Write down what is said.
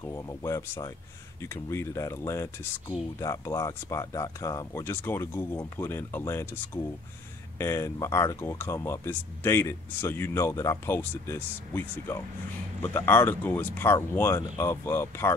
On my website. You can read it at atlantisschool.blogspot.com, or just go to Google and put in Atlantis School and my article will come up. It's dated, so you know that I posted this weeks ago. But the article is part one of a part